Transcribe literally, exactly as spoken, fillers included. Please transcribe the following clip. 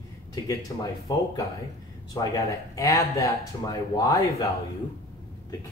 to get to my foci. So I gotta add that to my y value, the